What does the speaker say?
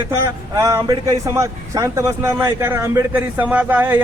अन्यथा आंबेडकरी समाज शांत बसणार नाही, कारण आंबेडकरी समाज आहे.